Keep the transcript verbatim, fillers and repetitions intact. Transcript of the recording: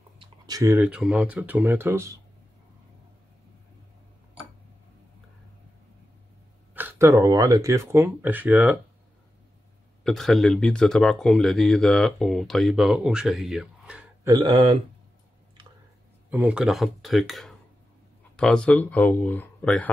Cherry tomato tomatoes. اخترعوا على كيفكم أشياء تخلي البيتزا تبعكم لذيذة وطيبة وشهية. الآن ممكن أحط هيك basil أو ريحان.